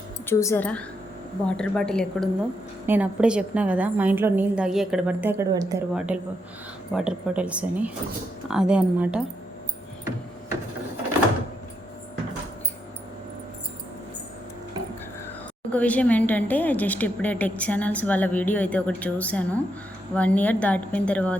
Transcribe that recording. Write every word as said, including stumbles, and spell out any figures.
చూసారా water bottle ఎక్కడుందో? నేను అప్పుడే చెప్పినా కదా, మా ఇంట్లో నీళ్ళు తాగి ఎక్కడ పడితే అక్కడ పెడతారు water water bottles అని, అదే అనమాట. ఒక విషయం ఏంటంటే, జస్ట్ ఇప్పుడే టెక్ ఛానల్స్ వాళ్ళ వీడియో అయితే ఒకటి చూశాను. వన్ ఇయర్ దాటిపోయిన తర్వాత.